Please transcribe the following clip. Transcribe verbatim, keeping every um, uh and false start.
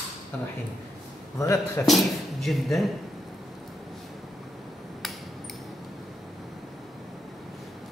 الرحيم. ضغط خفيف جدا.